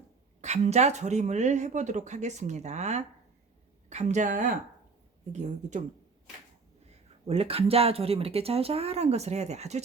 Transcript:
감자 조림을 해보도록 하겠습니다. 감자 여기 좀 원래 감자 조림을 이렇게 잘잘한 것을 해야 돼. 아주.